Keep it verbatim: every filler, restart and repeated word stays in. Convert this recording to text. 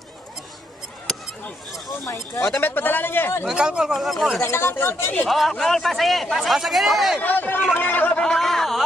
Oh my God. O, tamit, padala na niya. Call, call, call, call. Oh, alcohol, pasa ye, pasa. Pasa kini.